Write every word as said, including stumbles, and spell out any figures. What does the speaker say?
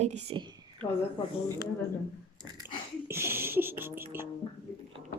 দিছে। কবে কথা বলতে।